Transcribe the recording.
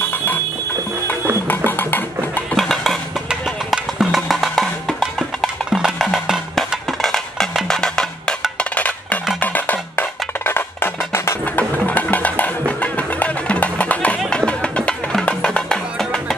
(no speech)